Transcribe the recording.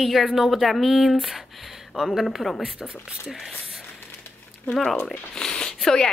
You guys know what that means. Oh, I'm gonna put all my stuff upstairs. Well, not all of it. So yeah,